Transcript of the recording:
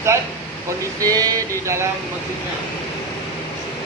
Cek kondisi di dalam mesinnya.